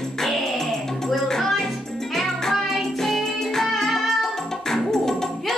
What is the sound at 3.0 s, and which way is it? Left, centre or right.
Music, centre.